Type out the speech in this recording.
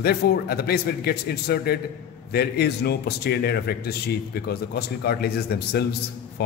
Therefore, at the place where it gets inserted, there is no posterior layer of rectus sheath because the costal cartilages themselves form.